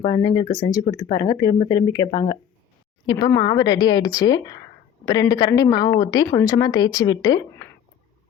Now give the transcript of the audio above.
குழந்தைங்களுக்கு செஞ்சு கொடுத்து பாருங்கள், திரும்ப திரும்பி கேட்பாங்க. இப்போ மாவு ரெடி ஆகிடுச்சு. இப்போ 2 கரண்டி மாவு ஊற்றி கொஞ்சமாக தேய்ச்சி விட்டு.